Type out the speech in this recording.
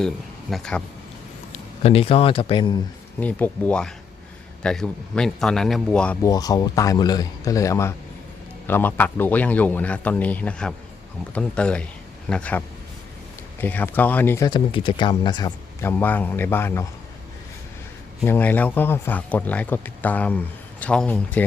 อื่นนะครับ ตัวนี้ก็จะเป็นนี่ปลูกบัว แต่คือไม่ตอนนั้นเนี่ยบัวเขาตายหมดเลย ก็เลยเอามา เรามาปักดูก็ยังอยู่นะฮะต้นนี้นะครับ ของต้นเตยนะครับ โอเคครับก็อันนี้ก็จะเป็นกิจกรรมนะครับยามว่างในบ้านเนาะ ยังไงแล้วก็ฝากกดไลค์กดติดตามช่องเจ